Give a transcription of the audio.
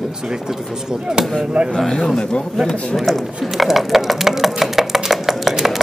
Så viktigt att få skott. Ja, heel net.